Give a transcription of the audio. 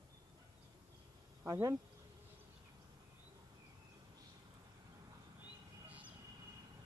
আসেন।